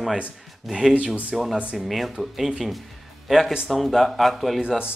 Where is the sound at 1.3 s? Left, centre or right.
Centre.